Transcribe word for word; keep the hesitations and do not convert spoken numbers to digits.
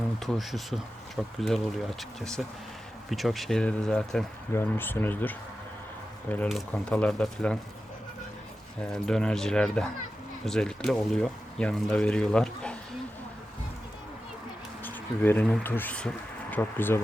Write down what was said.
Turşusu çok güzel oluyor açıkçası. Birçok şeyde de zaten görmüşsünüzdür. Böyle lokantalarda filan, e, dönercilerde özellikle oluyor. Yanında veriyorlar. Biberinin turşusu çok güzel.